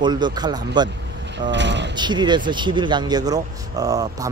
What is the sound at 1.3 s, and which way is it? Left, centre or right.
Mechanisms, right.